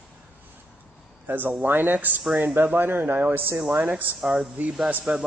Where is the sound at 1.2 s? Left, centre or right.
Right.